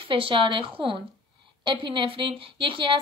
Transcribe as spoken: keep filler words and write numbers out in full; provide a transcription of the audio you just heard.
فشار خون. اپینفرین یکی از